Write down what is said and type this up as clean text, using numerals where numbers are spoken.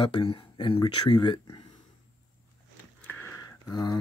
Up and retrieve it.